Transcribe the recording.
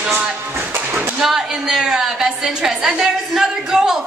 Not in their best interest. And there is another goal.